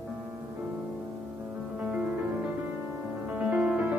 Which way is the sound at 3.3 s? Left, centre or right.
Centre.